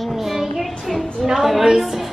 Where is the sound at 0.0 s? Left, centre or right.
Centre.